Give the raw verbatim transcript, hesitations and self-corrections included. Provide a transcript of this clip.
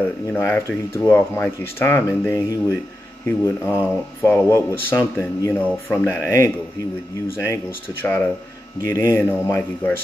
You know, after he threw off Mikey's time, and then he would he would um, follow up with something, you know, from that angle. He would use angles to try to get in on Mikey Garcia.